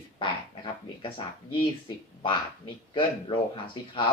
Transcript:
28 นะครับเหรียญกษาปณ์ 20 บาท นิกเกิลโลหะสีขาว